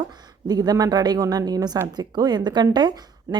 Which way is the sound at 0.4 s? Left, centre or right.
Centre.